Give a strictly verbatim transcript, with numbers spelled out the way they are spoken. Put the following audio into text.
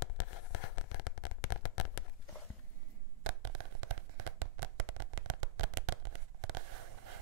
(no speech)